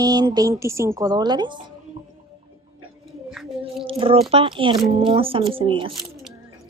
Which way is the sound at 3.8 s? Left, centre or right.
Right.